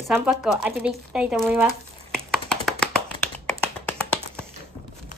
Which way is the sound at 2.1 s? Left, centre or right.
Centre.